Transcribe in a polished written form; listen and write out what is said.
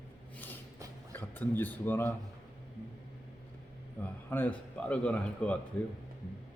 같은 기수거나 하나에서 빠르거나 할 것 같아요.